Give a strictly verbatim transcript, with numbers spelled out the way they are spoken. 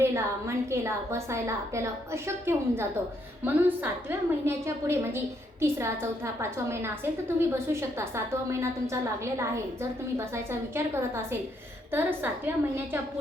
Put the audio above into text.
मणकेला बसायला आपल्याला अशक्य होऊन जातं. म्हणून सातव्या महिन्याच्या पुढे, म्हणजे तिसरा, चौथा, पाचवा महिना असेल तर तुम्ही बसू शकता. सातवा महिना तुमचा लागलेला आहे, जर तुम्ही बसायचा विचार करत असेल तर सातव्या महिन्याच्या पुढे.